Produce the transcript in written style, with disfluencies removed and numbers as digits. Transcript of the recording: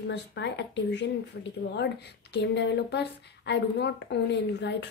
Must buy Activision Infinity Ward game developers. I do not own any rights.